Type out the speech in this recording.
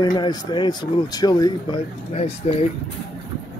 Nice day. It's a little chilly, but nice day.